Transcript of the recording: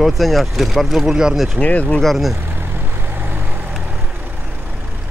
Oceniasz, czy jest bardzo wulgarny, czy nie jest wulgarny.